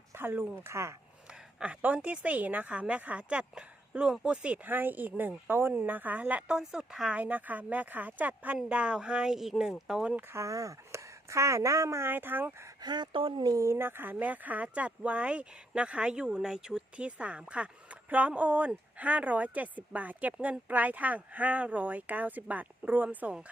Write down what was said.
ทลุงค่ะ ต้นที่ 4 นะคะ แม่ค้าจัดหลวงปู่สิทธิ์ให้อีกหนึ่งต้นนะคะ และต้นสุดท้ายนะคะ แม่ค้าจัดพันดาวให้อีกหนึ่งต้นค่ะ ค่ะหน้าไม้ทั้ง 5 ต้นนี้นะคะ แม่ค้าจัดไว้นะคะอยู่ในชุดที่ 3 ค่ะ พร้อมโอน 570 บาท เก็บเงินปลายทาง 590 บาท รวมส่ง